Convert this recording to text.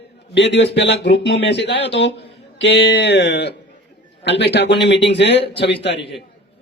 2 દિવસ પહેલા ગ્રુપમાં મેસેજ આવ્યો હતો કે અલ્પેશ ઠાકોરની મીટિંગ છે 26 તારીખે.